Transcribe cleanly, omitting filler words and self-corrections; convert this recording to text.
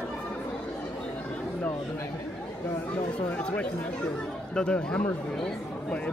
No, so it's right connected. The hammer's real, but it